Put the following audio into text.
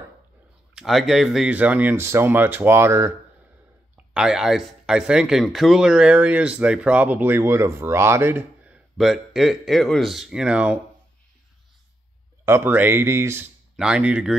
I gave these onions so much water. I think in cooler areas they probably would have rotted, but it was, you know, upper 80s, 90 degrees.